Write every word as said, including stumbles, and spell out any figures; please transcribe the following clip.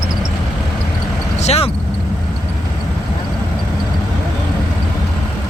Shyam.